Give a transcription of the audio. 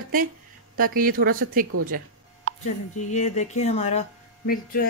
करते हैं ताकि ये थोड़ा सा थिक हो जाए। चलें जी, ये देखिए हमारा मिल्क जो है।